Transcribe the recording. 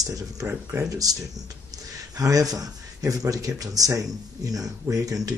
Instead of a broke graduate student. However, everybody kept on saying, you know, where are you going to do